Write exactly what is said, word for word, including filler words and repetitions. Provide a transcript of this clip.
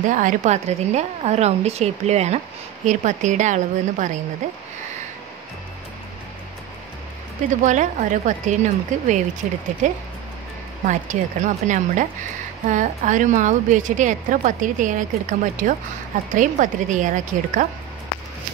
ആ ഒരു പാത്രത്തിന്റെ ആ റൗണ്ട് ഷേപ്പിൽ വേണം ഈ ഒരു പത്തിരിയുടെ അളവ് എന്ന് പറയുന്നത്. അപ്പോൾ ഇതുപോലെ ഓരോ പത്തിരി നമുക്ക് വേവിച്ചെടുത്തിട്ട് മാറ്റി വെക്കണം. അപ്പം നമ്മുടെ ആ ഒരു മാവ് ഉപയോഗിച്ചിട്ട് എത്ര പത്തിരി തയ്യാറാക്കി എടുക്കാൻ പറ്റുമോ അത്രയും പത്തിരി തയ്യാറാക്കിയെടുക്കാം.